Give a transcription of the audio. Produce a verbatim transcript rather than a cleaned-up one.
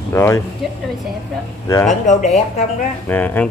Rồi. Chết rồi xẹp đó. Dạ. Bận đồ đẹp không đó. Nè ăn.